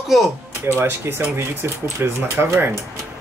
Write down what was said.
Eu acho que esse é um vídeo que você ficou preso na caverna.